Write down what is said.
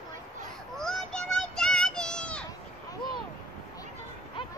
Look at my daddy!